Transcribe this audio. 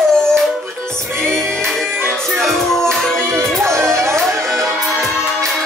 3, 2, 1.